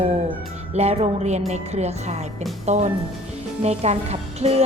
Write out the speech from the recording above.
และโรงเรียนในเครือข่ายเป็นต้น ในการขับเคลื่อน